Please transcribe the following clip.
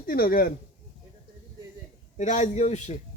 তিন কেন এটা আজকে উঠছে।